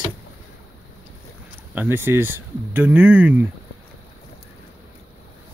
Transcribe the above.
And this is Dunoon.